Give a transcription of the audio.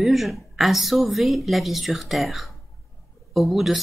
A sauvé la vie sur Terre. Au bout de